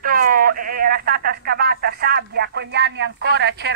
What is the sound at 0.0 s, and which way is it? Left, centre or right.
Speech, right.